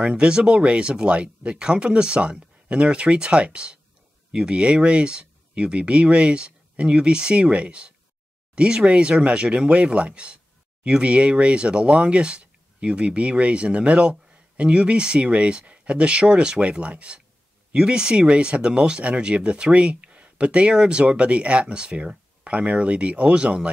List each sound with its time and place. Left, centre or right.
0.0 s speech: centre